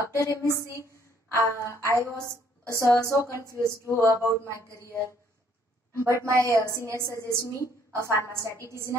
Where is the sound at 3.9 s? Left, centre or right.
Left.